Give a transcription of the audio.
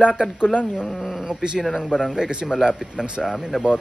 Lakad ko lang yung opisina ng barangay kasi malapit lang sa amin, about